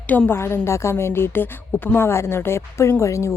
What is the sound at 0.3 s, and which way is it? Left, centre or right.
A woman's voice, left.